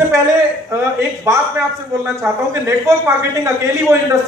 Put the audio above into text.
पहले एक बात मैं आपसे बोलना चाहता हूं कि नेटवर्क मार्केटिंग अकेली वो इंडस्ट्री।